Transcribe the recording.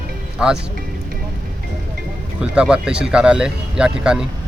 आज खुलताबाद तहसील कार्यालय या ठिकाणी.